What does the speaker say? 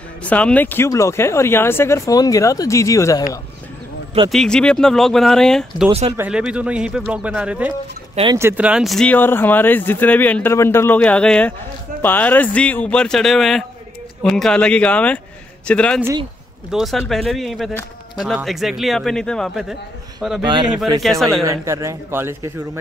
सामने Q block है और यहाँ से अगर फ़ोन गिरा तो जीजी हो जाएगा। प्रतीक जी भी अपना व्लॉग बना रहे हैं, 2 साल पहले भी दोनों यहीं पे व्लॉग बना रहे थे। एंड चित्रांश जी और हमारे जितने भी अंटर बंटर लोग आ गए हैं। पारस जी ऊपर चढ़े हुए हैं, उनका अलग ही काम है। चित्रांश जी 2 साल पहले भी यहीं पे थे, मतलब एग्जैक्टली यहाँ पे नहीं थे, वहाँ पे थे, और अभी भी यहीं पर है। कैसा लग रहा है? कर रहे हैं कॉलेज के शुरू में।